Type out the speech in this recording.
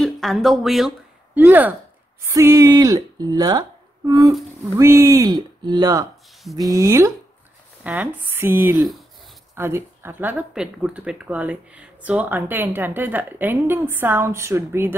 And the wheel, L, seal, L, wheel, L, wheel and seal. అది అట్లాగా గుర్తుపెట్టుకోవాలి. So అంటే ఏంటంటే the ending sound should be the